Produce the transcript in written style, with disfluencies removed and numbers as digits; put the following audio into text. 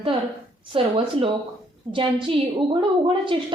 तर सर्वच लोक ज्यांची उघड उघड चेष्टा.